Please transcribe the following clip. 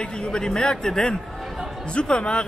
Über die Märkte, denn Super Mario.